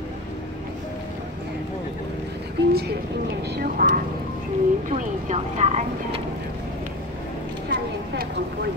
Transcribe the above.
冰雪地面湿滑，请您注意脚下安全。下面再广播。